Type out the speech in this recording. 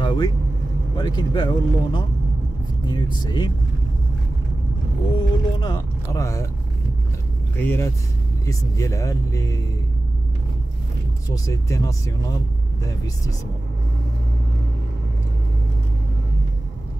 قوي، ولكن باعوا l'ONA في 92، و l'ONA راه غيرات الاسم ديالها اللي Société Nationale d'Investissement.